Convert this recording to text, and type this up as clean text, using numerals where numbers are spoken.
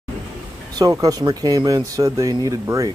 So a customer came in, said they needed brakes.